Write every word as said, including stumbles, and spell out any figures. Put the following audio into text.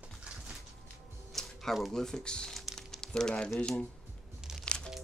Hieroglyphics, Third Eye Vision.